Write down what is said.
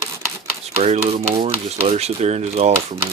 Spray it a little more and just let her sit there and dissolve for a minute.